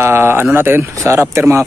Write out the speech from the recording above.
Ano natin, sa Raptor mga.